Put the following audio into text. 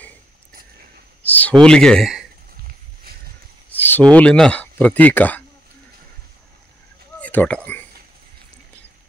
ಸೋಲಿನ ಪ್ರತೀಕ ಈ ತೋಟ.